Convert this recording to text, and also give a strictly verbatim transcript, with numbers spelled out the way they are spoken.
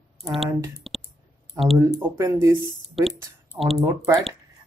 and I will open this with on Notepad.